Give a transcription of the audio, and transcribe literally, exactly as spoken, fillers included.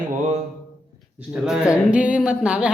ಹೆಂಗೋ ಇಷ್ಟೆಲ್ಲ. ತಂದೀವಿ ಮತ್ತು ನಾವೇ.